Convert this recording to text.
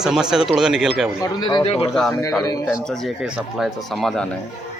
समस्याचा तोडगा निघेल काय उद्या? हो, तोडगा आम्ही काढू. त्यांचं जे काही सप्लायचं समाधान आहे.